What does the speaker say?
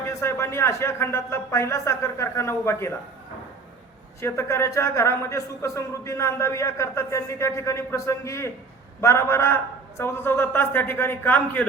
साहेबांनी आशिया खंडातला पहिला साखर कारखाना उभा केला. शेतकऱ्याच्या घरामध्ये सुख समृद्धी नांदावी याकरता त्यांनी त्या ठिकाणी प्रसंगी 12-12, 14-14 तास त्या ठिकाणी काम केलं.